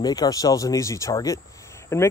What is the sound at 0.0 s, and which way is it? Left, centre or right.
Speech, centre.